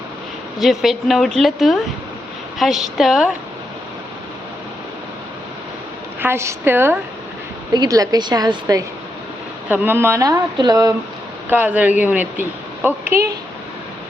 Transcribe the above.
झोपेतनं उठलं तू? हसत हसत, बघितलं कशा हसतंय. तर मम्मा ना तुला काजळ घेऊन येते. ओके.